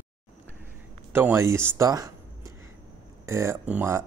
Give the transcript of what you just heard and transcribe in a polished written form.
Então aí está, é uma